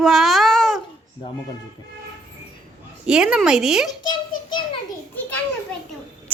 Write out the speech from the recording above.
Wow, అమ్మకని చూపి. ఏందమ్మా ఇది? చికెన్ అది చికెన్ పెట్టు.